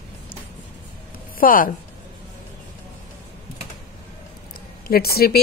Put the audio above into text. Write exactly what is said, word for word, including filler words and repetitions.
Four. Let's repeat.